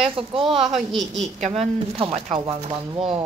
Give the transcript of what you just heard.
哥哥啊，佢熱熱咁樣，同埋頭暈暈喎。